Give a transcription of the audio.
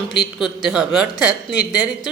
Complete করতে হবে, অর্থাৎ নির্ধারিত।